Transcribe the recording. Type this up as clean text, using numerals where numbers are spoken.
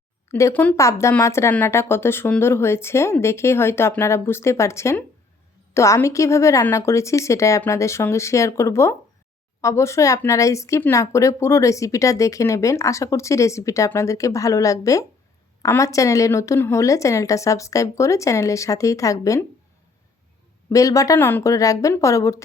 দেখুন পাবদা মাছ রান্নাটা কত সুন্দর হয়েছে, দেখেই হয়তো আপনারা বুঝতে পারছেন। তো আমি কিভাবে রান্না করেছি সেটাই আপনাদের সঙ্গে শেয়ার করব। অবশ্যই আপনারা স্কিপ না করে পুরো রেসিপিটা দেখে নেবেন। আশা করছি রেসিপিটা আপনাদেরকে ভালো লাগবে। আমার চ্যানেলে নতুন হলে চ্যানেলটা সাবস্ক্রাইব করে চ্যানেলের সাথেই থাকবেন, bell button on করে রাখবেন পরবর্তী।